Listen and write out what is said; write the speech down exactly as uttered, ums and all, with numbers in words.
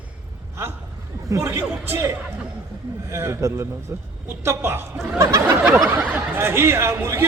हा, पोरगी कुठची आहे? ठरलं नव्हतं. उत्तप्पा. नाही, अ, मुलगी.